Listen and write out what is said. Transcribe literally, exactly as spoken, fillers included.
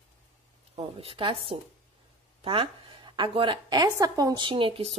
Ó, vai ficar assim, tá? Agora, essa pontinha aqui